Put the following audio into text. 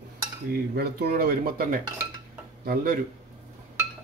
ഈ വെളുത്തുള്ളിയുടെ വരുമ്പോൾ തന്നെ നല്ലൊരു